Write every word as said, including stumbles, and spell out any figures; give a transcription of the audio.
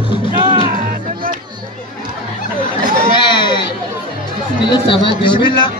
Bisimilla, Saba. Bisimilla.